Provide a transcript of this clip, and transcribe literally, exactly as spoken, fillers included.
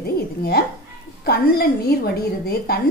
இதுங்க. கண்ணில் நீர் வடிகிறது, கண்.